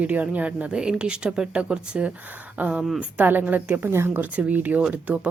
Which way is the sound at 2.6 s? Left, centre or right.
Right.